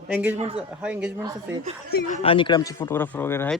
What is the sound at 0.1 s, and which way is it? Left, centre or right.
Speech, centre.